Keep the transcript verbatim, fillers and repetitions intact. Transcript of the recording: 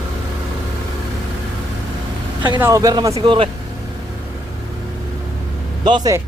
Tangina, over naman siguro eh. dose.